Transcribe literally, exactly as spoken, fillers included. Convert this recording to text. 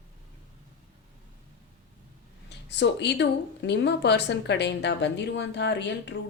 So ಇದು ನಿಮ್ಮ person ಕಡೆಯಿಂದ ಬಂದಿರುವಂತಹ ರಿಯಲ್ ಟ್ರೂ.